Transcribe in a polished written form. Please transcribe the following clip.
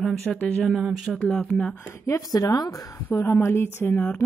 Համ շատ էժան է, համ շատ լավն է։ Եվ սրանք, որ համալից են առնում։